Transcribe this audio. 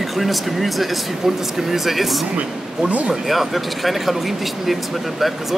Grünes Gemüse, iss viel buntes Gemüse, iss Volumen. Volumen, ja, wirklich keine kaloriendichten Lebensmittel, bleib gesund.